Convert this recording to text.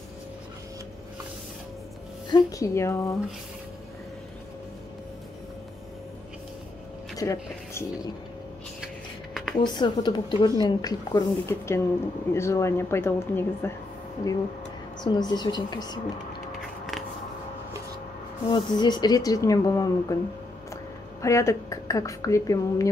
귀여워. Telepathy. Осы фотобукты көріп, мен клип көргім келіп кеткен желание пайда болды негізі. Real. Соны здесь очень красивый. Вот здесь рет ретімен болмауы мүмкін. Порядок, как в клипе, мне.